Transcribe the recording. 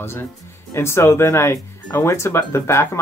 And so then I went to the back of